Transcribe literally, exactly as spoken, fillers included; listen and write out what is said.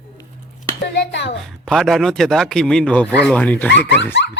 લેતા આવો. ફાડા ન થયા તો આખી મીંડવો બોલવાની ટ્રાય કરે છે.